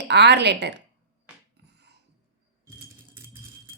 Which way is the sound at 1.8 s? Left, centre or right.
Right.